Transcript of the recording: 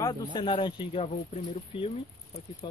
Do cenário a gente gravou o primeiro filme, só que só.